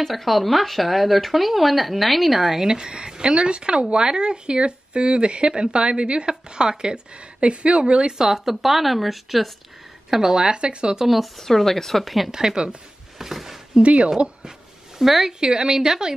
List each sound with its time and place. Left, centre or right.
0.0 s speech: centre
2.6 s speech: right
8.2 s speech: centre
10.1 s speech: centre
10.5 s speech: right
11.1 s speech: centre
11.4 s a woman's voice: centre
12.3 s speech: right
13.2 s speech: centre
13.7 s speech: right
15.0 s speech: centre
15.4 s speech: right